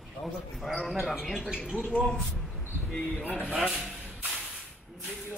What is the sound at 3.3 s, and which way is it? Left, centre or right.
Speech, left.